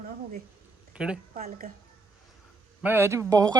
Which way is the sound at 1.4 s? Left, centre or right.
Right.